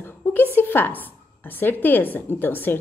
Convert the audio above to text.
O que se faz? A certeza. Então,